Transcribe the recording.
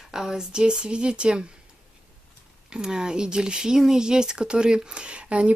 Здесь, видите, и дельфины есть, которые не